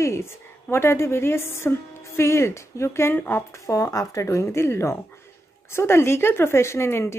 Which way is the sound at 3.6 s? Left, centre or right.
Left.